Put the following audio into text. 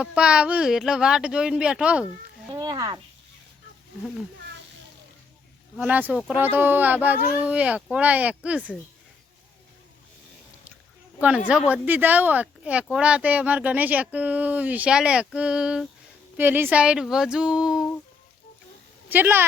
પપ્પા આવે એટલે વાટ જોઈને બેઠો. એ હાર. અને આ છોકરો તો આ બાજુ એકોડા એક છે. કણઝ બધી દીધા એકોડા તે અમાર ગણેશ એક, વિશાલ એક, પેલી સાઈડ વજુ કેટલા.